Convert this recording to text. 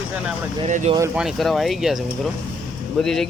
છે ને આપણે ગેરેજ ઓઇલ પાણી કરાવવા આવી ગયા છે મિત્રો. બધી જગ્યાએ.